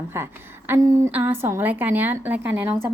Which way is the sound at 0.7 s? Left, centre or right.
Centre.